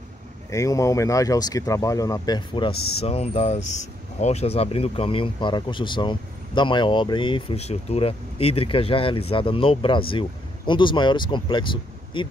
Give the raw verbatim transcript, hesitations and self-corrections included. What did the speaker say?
Em uma homenagem aos que trabalham na perfuração das rochas, abrindo caminho para a construção da maior obra em infraestrutura hídrica já realizada no Brasil, um dos maiores complexos.